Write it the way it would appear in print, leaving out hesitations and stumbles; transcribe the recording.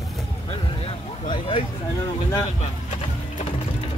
Ay, ano na.